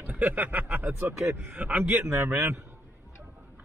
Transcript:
It's okay. I'm getting there, man.